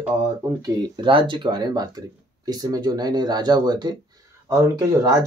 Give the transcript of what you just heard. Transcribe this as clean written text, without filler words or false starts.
और उनके राज्य के बारे में बात करेंगे। इस समय जो नए नए राजा हुए थे और उनके जो राज्य।